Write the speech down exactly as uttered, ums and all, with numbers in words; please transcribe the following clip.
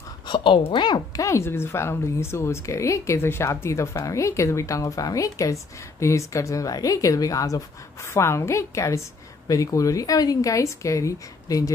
Oh wow, guys, look at the phantom looking so scary. Guys, the sharp teeth of phantom. Guys, the big tongue of phantom. Guys, his cuts and back. Guys, the big eyes of phantom. Guys, very cool. Everything, guys, scary, danger.